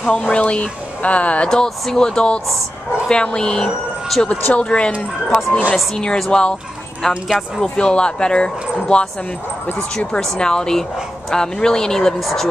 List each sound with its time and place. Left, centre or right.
0.0 s speech: left
1.5 s speech: centre
4.3 s speech: left
5.9 s speech: centre
7.7 s speech: centre
10.1 s speech: centre